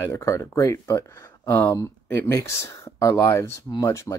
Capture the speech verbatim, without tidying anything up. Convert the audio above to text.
Either card are great, but um, it makes our lives much, much